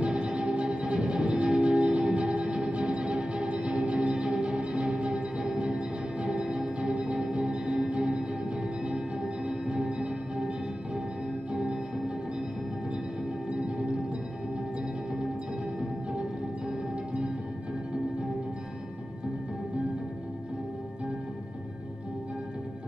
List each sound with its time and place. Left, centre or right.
0.0 s music: right
11.5 s music: centre